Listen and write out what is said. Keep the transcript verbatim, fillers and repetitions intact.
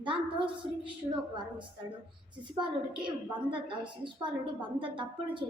దాంతో శ్రీకృష్ణుడు ఒక వరం ఇస్తాడు. శిశుపాలుడికి వంద శిశుపాలుడు వంద తప్పులు.